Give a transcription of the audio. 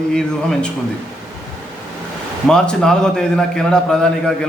ఈ వ్యూహం ఎంచుకుంది. మార్చి 4వ తేదీన కెనడా ప్రధానిగా.